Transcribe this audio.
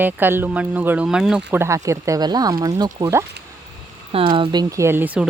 ಕಲ್ಲು ಮಣ್ಣುಗಳು, ಮಣ್ಣು ಕೂಡ ಹಾಕಿರ್ತೇವಲ್ಲ, ಆ ಮಣ್ಣು ಕೂಡ ಬೆಂಕಿಯಲ್ಲಿ ಸುಡು.